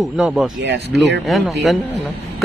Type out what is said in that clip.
No, boss? Blue. Yes, clear blue tint. Ayan, oh, ganda, no?